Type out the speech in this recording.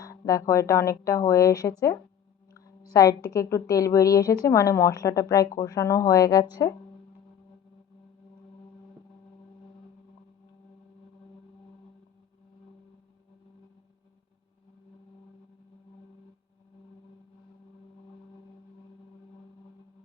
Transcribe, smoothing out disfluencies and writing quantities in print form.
দেখো এটা অনেকটা হয়ে এসেছে, সাইড থেকে একটু তেল বেরিয়ে এসেছে, মানে মশলাটা প্রায় কষানো হয়ে গেছে।